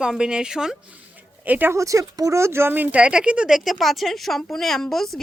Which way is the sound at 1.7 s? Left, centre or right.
Right.